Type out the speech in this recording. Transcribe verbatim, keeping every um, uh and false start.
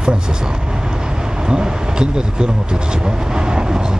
프랑스에서. 어? 걔네들 결혼 못했지 지금. 무슨.